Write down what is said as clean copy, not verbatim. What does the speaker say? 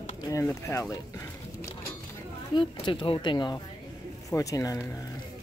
And the palette. Oop, took the whole thing off. $14.99.